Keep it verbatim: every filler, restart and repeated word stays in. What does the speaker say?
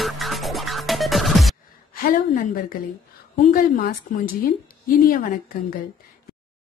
Hello நண்பர்களே, உங்கள் mask மூஞ்சியின் இனிய வணக்கங்கள்.